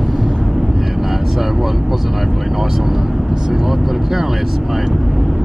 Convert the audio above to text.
Yeah, no, so it wasn't overly nice on the Sealife, but apparently it's made